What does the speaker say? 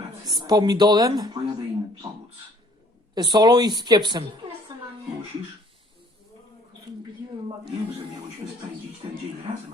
Z pomidorem, Pojadę im pomóc. Solą i z pieprzem. Musisz? Wiem, że miałyśmy spędzić ten dzień razem.